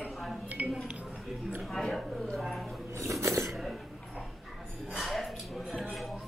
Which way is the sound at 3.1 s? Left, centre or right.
Right.